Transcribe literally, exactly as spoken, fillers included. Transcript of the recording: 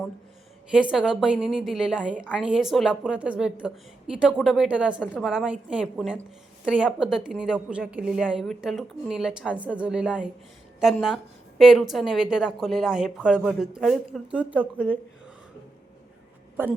हे सगळं बहिणीने दिलेलं आहे आणि हे सोलापुरातच भेटतं. इथं कुठं भेटत असेल तर मला माहीत नाही आहे पुण्यात. तर ह्या पद्धतीने देवपूजा केलेली आहे. विठ्ठल रुक्मिणीला छान सजवलेलं आहे. त्यांना पेरूचा नैवेद्य दाखवलेला आहे, फळ भरून आणि दूध दाखवले. पण.